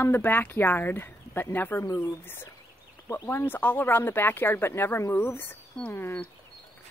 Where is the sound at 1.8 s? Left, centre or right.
Left.